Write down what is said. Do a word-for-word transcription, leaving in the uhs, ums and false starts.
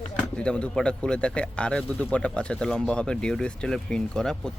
যদি আমরা দুপাটা খুলে দেখাই, আর দু দুপাটা পাঁচ হাতে লম্বা হবে, ডিওডি স্টাইলের প্রিন্ট করা।